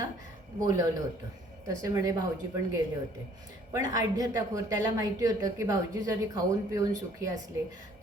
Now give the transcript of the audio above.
बोलवलं होतं. तसे म्हणे भाऊजी पण गेले होते. पण आढ्यताखोर, त्याला माहिती होतं की भाऊजी जरी खाऊन पिऊन सुखी असले.